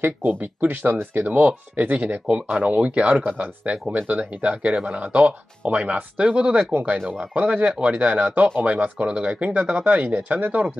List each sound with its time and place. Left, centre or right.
0.0 s speech: right
1.2 s speech: right
6.7 s speech: right